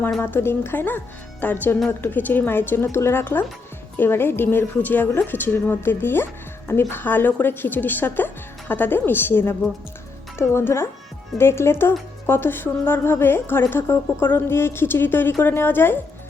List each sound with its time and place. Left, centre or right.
0.2 s a woman's voice: left